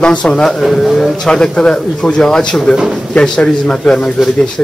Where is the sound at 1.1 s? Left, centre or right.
Centre.